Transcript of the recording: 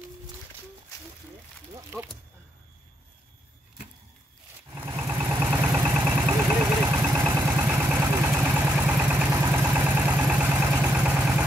Up.